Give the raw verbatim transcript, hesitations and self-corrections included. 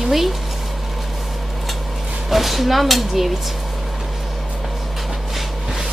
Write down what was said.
Толщина ноль девять.